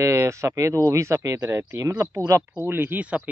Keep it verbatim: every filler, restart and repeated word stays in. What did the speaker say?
सफ़ेद वो भी सफ़ेद रहती है, मतलब पूरा फूल ही सफ़ेद।